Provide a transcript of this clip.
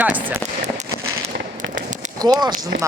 Щастя. Кожна.